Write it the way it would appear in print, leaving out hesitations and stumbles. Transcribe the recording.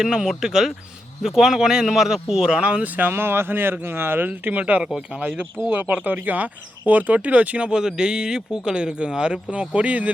சின்ன மொட்டுக்கள். இது கோண கோணையாக இந்த மாதிரி தான் பூ வரும். ஆனால் வந்து செம வாசனையாக இருக்குங்க, அல்டிமேட்டாக இருக்கும். ஓகேங்களா? இது பூவை பொறுத்த வரைக்கும் ஒரு தொட்டியில் வச்சிங்கன்னா போதும், டெய்லி பூக்கள் இருக்குங்க. அற்புதமாக கொடி.